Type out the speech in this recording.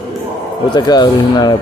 Ось така оригінальна.